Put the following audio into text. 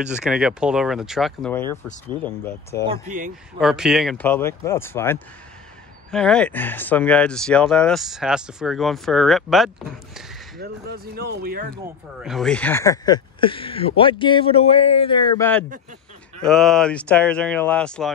We're just gonna get pulled over in the truck on the way here for speeding, but or peeing. Or peeing in public, but that's fine. All right, some guy just yelled at us, asked if we were going for a rip, bud. Little does he know we are going for a rip. We are. What gave it away there, bud? Oh, these tires aren't gonna last long.